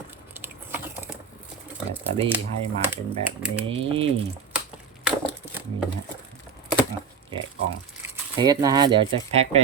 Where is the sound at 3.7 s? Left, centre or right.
Centre.